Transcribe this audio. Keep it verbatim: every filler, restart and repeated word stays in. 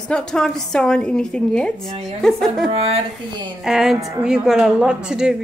It's not time to sign anything yet. No, you only sign right at the end. And you've got a lot to do.